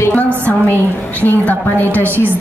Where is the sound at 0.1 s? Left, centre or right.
Left.